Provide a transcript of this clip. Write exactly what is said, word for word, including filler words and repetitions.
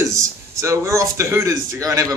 So we're off to Hooters to go and have a